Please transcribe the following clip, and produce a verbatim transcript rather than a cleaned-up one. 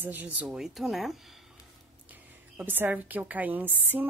As dezoito, né? Observe que eu caí em cima.